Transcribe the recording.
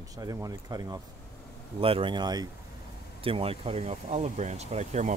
I didn't want it cutting off lettering, and I didn't want it cutting off olive branch, but I care more.